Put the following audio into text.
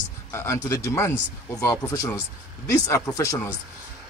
And to the demands of our professionals. These are professionals.